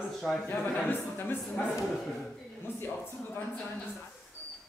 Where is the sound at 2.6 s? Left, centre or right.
Left.